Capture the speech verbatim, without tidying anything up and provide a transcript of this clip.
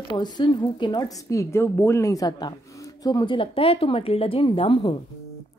Person who can not speak, जो बोल नहीं सकता। सो, मुझे लगता है तुम मटिल्डा जेन डम हो।